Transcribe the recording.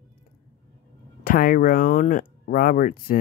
Tyrone Robertson.